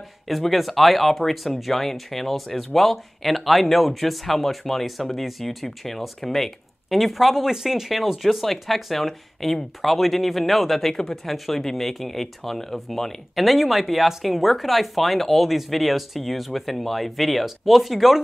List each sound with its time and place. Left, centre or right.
0.5 s speech: centre